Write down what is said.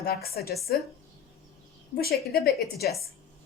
Kadar kısacası. Bu şekilde bekleteceğiz.